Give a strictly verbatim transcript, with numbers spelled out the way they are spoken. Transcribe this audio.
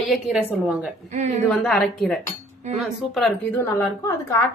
கீரை சொல்லுவாங்க. இது வந்து அரைக்கீரை. ஆனா சூப்பரா இருக்கு. இதுவும் நல்லா இருக்கும். அதுக்கு.